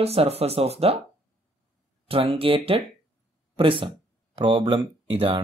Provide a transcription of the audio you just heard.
Surface of the truncated prism. Problem ഇതാണ്.